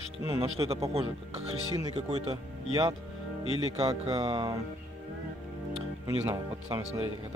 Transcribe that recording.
Ну, на что это похоже? Как крысиный какой-то яд или как, ну не знаю, вот сами смотрите, как это.